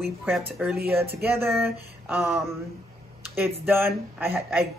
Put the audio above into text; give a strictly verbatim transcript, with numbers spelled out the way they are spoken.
We prepped earlier together. Um, it's done. I had I.